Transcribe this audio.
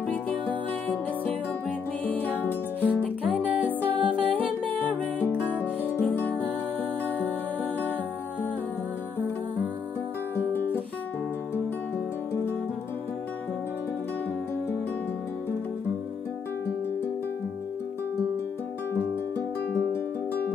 Breathe you in as you breathe me out. The kindness of a miracle in love.